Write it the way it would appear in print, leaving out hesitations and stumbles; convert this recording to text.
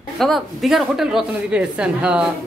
দাদা, দীঘার হোটেল রত্নদ্বীপে এসছেন, হ্যাঁ।